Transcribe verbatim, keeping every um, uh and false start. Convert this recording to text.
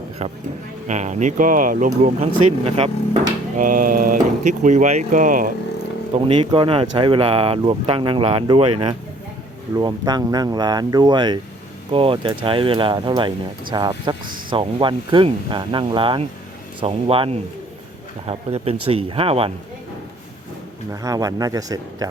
นะครับ อ่านี่ก็รวมๆทั้งสิ้นนะครับ เอ่ออย่างที่คุยไว้ก็ ตรงนี้ก็น่าใช้เวลารวมตั้งนั่งร้านด้วยนะ รวมตั้งนั่งร้านด้วย ก็จะใช้เวลาเท่าไหร่เนี่ยฉาบสัก สอง วันครึ่งอ่านั่งร้าน สอง วัน นะครับก็จะเป็น สี่ ห้า วัน นะห้าวันน่าจะเสร็จจาก